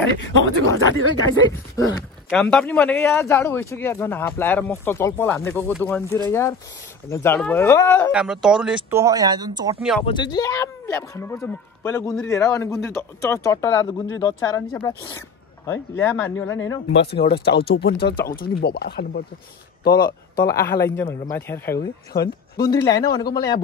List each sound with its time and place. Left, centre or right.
0.0 s speech: left
1.4 s speech: centre
2.2 s speech: centre
8.1 s speech: centre
9.8 s speech: centre
10.0 s speech: centre
16.9 s speech: left
20.8 s speech: centre
22.1 s speech: left
22.7 s speech: centre